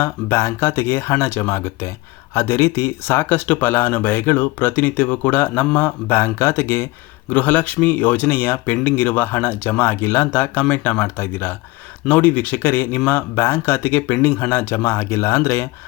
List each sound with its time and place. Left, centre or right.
0.0 s speech: left